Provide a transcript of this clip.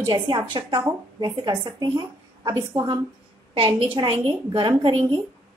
जैसी आवश्यकता हो वैसे कर सकते हैं। अब इसको हम पैन में चढ़ाएंगे, गरम करेंगे।